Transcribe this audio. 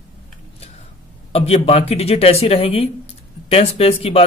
अब ये बाकी डिजिट ऐसी रहेंगी। टेंस प्लेस की बात।